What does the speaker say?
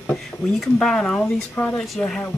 When you combine all these products, your hair